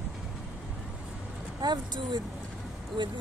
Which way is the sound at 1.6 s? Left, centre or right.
Right.